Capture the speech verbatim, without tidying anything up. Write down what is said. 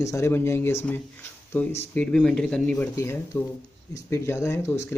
सारे बन जाएंगे इसमें। तो स्पीड भी मेंटेन करनी पड़ती है, तो स्पीड ज़्यादा है तो उसके।